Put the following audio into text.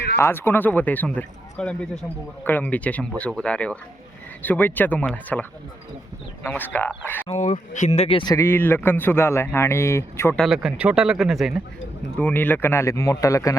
आज कोणासोबत आहे सुंदर? कळंबीच्या शंभू. कळंबीच्या शंभूसोबत. अरे वा, शुभेच्छा तुम्हाला. चला, नमस्कार. हिंद केसरी लखन सुद्धा आलाय आणि छोटा लखन, छोटा लखनच आहे ना? दोन्ही लखन आलेत, मोठा लखन.